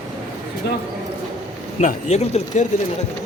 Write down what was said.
என்ன எங்களுக்கு தேர்தல் நடக்குது.